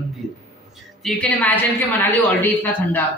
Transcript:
मंदिर। तो you can imagine कि मनाली ऑलरेडी इतना ठंडा।